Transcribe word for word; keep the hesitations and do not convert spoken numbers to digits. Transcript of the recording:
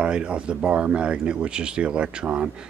Of the bar magnet, which is the electron,